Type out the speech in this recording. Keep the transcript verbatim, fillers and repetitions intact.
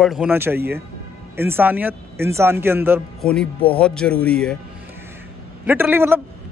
होना चाहिए। इंसानियत इंसान के अंदर होनी बहुत ज़रूरी है। लिटरली मतलब।